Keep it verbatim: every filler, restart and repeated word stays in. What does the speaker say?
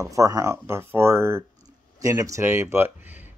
Before, before the end of today, but.